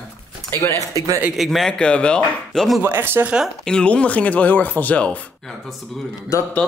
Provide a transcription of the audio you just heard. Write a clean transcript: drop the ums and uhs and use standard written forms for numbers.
Ik ben echt, ik merk wel, dat moet ik wel echt zeggen, in Londen ging het wel heel erg vanzelf. Ja, dat is de bedoeling ook.